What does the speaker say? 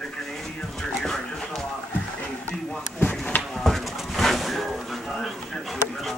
The Canadians are here. I just saw a C-141 arrive from Brazil in the time since we've been on.